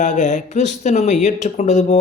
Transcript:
கிறிஸ்து நம்மை ஏற்றுக்கொண்டது.